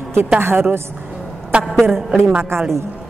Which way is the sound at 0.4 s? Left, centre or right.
Right.